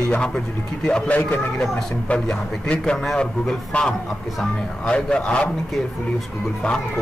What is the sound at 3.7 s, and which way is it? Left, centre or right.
A man's voice, left.